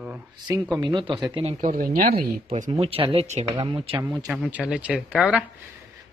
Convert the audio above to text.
5 minutos se tienen que ordeñar y pues mucha leche, ¿verdad? Mucha, mucha, mucha leche de cabra.